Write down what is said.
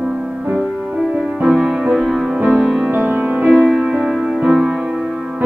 (no speech)